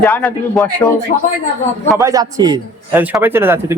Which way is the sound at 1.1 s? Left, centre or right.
Left.